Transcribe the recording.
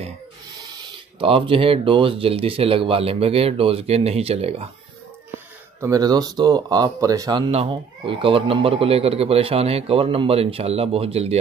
हैं। तो आप जो है डोज़ जल्दी से लगवा लें, बगैर डोज़ के नहीं चलेगा। तो मेरे दोस्तों आप परेशान ना हो, कोई कवर नंबर को लेकर के परेशान है, कवर नंबर इंशाल्लाह बहुत जल्दी।